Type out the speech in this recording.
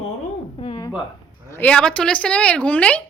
এ আবার চলে এসছে নেমে, এর ঘুম নেই।